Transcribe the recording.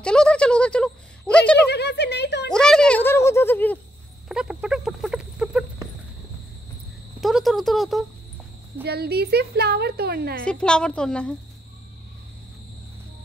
चलो उधर चलो, उधर चलो, उधर चलो। जगह से नहीं तोड़ना। उधर भी है, उधर उधर उधर भी। फटाफट फटाफट फटाफट फटाफट तोड़ो तोड़ो तोड़ो तोड़ो। जल्दी से फ्लावर तोड़ना है। सिर्फ फ्लावर तोड़ना है।